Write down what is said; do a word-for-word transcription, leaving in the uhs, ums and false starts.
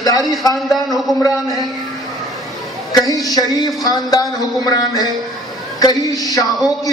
ज़रदारी खानदान हुक्मरान है, कहीं शरीफ खानदान हुक्मरान है, कहीं शाहों की।